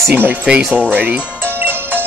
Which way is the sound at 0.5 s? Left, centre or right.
Centre.